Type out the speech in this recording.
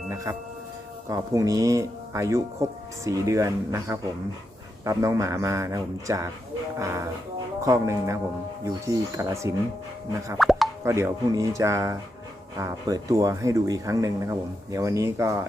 นะครับ ก็พรุ่งนี้อายุครบ 4 เดือนนะครับผม รับน้องหมามานะผมจาก คอกหนึ่งนะครับผมอยู่ที่กาฬสินธุ์นะครับ ก็เดี๋ยวพรุ่งนี้จะ เปิดตัวให้ดูอีกครั้งหนึ่งนะครับผมเดี๋ยววันนี้ก็